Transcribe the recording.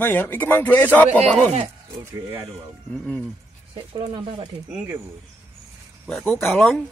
Bayar. Iki mang duwe sapa, Pak Mun? Oh, duwe anu wau. Heeh. Sik kula nambah, Pak De. Nggih, Bu. Wekku kalong.